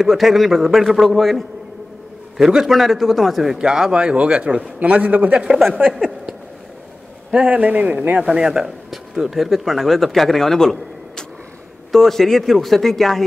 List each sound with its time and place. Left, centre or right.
0.0 s a man's voice: centre
3.5 s a man's voice: centre
5.8 s speech: right
7.2 s a man's voice: right
8.2 s a man's voice: centre